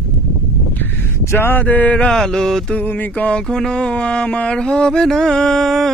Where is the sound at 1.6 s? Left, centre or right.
Left.